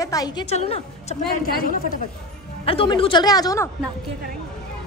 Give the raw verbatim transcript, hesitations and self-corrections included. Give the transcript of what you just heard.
ताई के चलो ना, चप्पल पहन के आ जाओ ना फटाफट। अरे दो मिनट को चल रहे हैं, आ जाओ ना। ना क्या करेंगे?